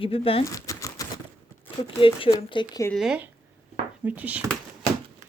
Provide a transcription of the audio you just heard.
Gibi ben çok iyi açıyorum tek elle. Müthiş.